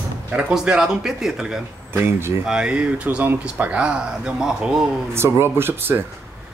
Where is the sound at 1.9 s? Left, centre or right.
Right.